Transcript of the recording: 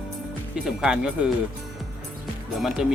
ที่สำคัญก็คือ เดี๋ยวมันจะมี